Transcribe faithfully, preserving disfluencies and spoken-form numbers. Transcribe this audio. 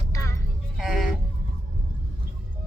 হ্যাঁ।